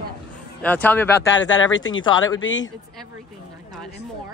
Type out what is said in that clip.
Now tell me about that. Is that everything you thought it would be? It's everything I thought and more.